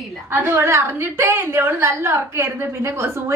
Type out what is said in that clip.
അത് അവള് അറിഞ്ഞിട്ടേ ഇല്ല. അവള് നല്ല ഉറക്കായിരുന്നു. പിന്നെ സൂര്യ.